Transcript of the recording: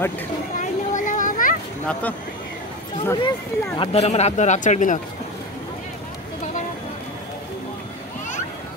না তো, হাত ধর, আমার হাত ধর, হাত ছাড়বি না।